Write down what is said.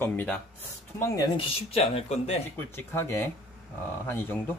겁니다. 토막 내는 게 쉽지 않을 건데 굵직굵직하게 한 이 정도?